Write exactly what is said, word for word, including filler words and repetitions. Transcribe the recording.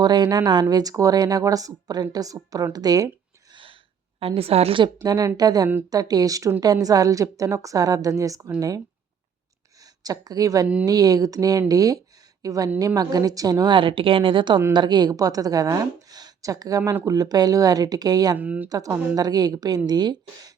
కూర అయినా non veg కూర అయినా కూడా సూపర్ అంటే సూపర్ ఉంటుంది. అన్నిసార్లు చెప్తున్నానంటే అది ఎంత టేస్ట్ ఉంటే అన్నిసార్లు చెప్తాను, ఒకసారి అర్థం చేసుకోండి. చక్కగా ఇవన్నీ ఏగుతున్నాయండి. ఇవన్నీ మగ్గనిచ్చాను. అరటికాయ అనేది తొందరగా ఏగిపోతుంది కదా. చక్కగా మనకు ఉల్లిపాయలు అరటికాయ అంత తొందరగా ఏగిపోయింది.